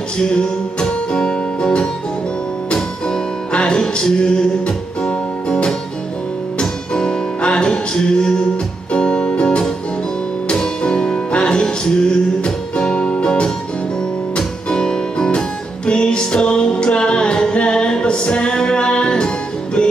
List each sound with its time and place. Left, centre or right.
0.2 s music: left